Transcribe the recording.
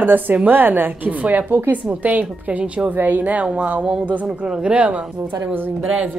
Da semana, que foi há pouquíssimo tempo, porque a gente houve aí, né, uma mudança no cronograma, voltaremos em breve.